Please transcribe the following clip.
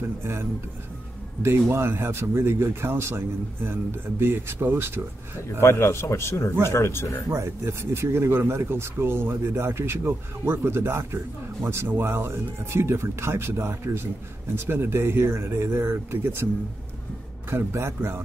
And day one have some really good counseling and be exposed to it. You find it out so much sooner if you started sooner. Right. If you're going to go to medical school and want to be a doctor, you should go work with a doctor once in a while, and a few different types of doctors, and spend a day here and a day there to get some kind of background.